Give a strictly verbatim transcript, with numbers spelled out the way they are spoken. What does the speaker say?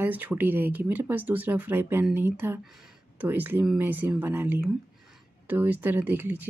छोटी रहेगी। मेरे पास दूसरा फ्राई पैन नहीं था तो इसलिए मैं इसी में बना ली हूँ। तो इस तरह देख लीजिए।